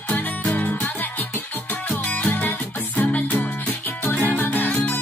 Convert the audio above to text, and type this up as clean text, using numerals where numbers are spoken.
Mga ibinubulong, malalo pa sa balon. Ito lamang ang